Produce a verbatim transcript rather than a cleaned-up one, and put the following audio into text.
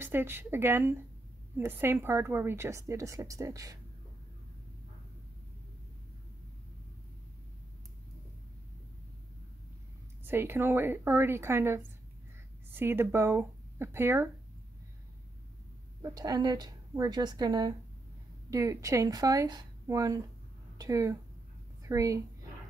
Stitch again in the same part where we just did a slip stitch. So you can already kind of see the bow appear, but to end it we're just gonna do chain five, one, two, three,